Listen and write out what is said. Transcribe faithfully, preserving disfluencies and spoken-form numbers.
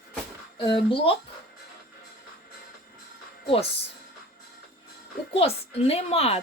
Е, Блок кос. У кос нема.